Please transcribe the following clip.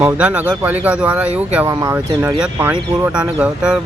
મહુધા નગરપાલિકા દ્વારા એવું કહેવામાં આવે છે, નડિયાદ પાણી પુરવઠા અને ગટર.